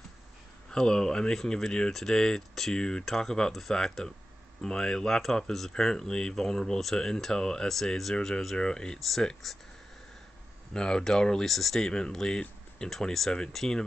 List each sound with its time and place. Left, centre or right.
0.7 s speech: centre
10.7 s speech: centre